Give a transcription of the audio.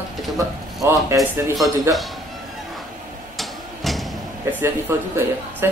Kita coba. Oh, kayak Resident Evil juga. Resident Evil juga ya. Saya